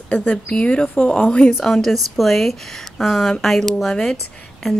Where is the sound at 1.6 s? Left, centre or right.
Centre.